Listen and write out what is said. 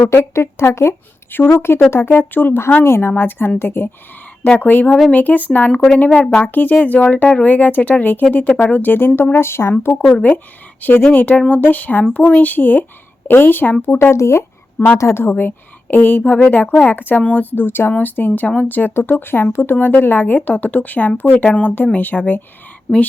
Protected থাকে, সুরক্ষিত থাকে আর চুল ভাঙে না মাঝখান থেকে। দেখো এইভাবে মেখে স্নান করে নেবে। আর বাকি যে জলটা রয়ে গেছে এটা রেখে দিতে পারো। যেদিন তোমরা শ্যাম্পু করবে সেদিন এটার মধ্যে শ্যাম্পু মিশিয়ে এই শ্যাম্পুটা দিয়ে মাথা ধোবে। এইভাবে দেখো 1 চামচ, 2 চামচ, 3 চামচ যতটুক শ্যাম্পু তোমাদের লাগে ততটুক শ্যাম্পু এটার মধ্যে মেশাবে।